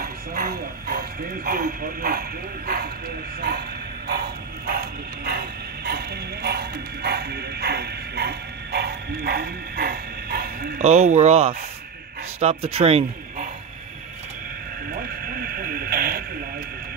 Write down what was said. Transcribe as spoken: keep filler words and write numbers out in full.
Signing up for Stansberry Partners Bull versus Bear Summit. Oh, we're off. Stop the train. In March twenty twenty, the financial lives of